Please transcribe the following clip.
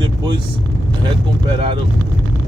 Depois recuperaram.